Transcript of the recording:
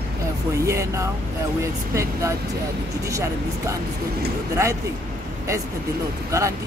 For a year now, we expect that the judiciary in this country is going to do the right thing as per the law to guarantee.